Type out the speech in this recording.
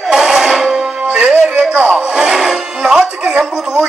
ಲೇ ರೇಖಾ, ನಾಚಿಕೆ ಎಂಬುದು.